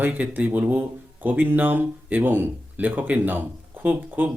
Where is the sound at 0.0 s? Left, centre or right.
Right.